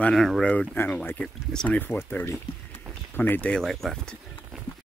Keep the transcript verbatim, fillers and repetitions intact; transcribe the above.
Out on the road, I don't like it. It's only four thirty. Plenty of daylight left.